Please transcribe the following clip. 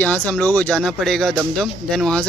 यहाँ से हम लोगों को जाना पड़ेगा दमदम, then वहाँ से।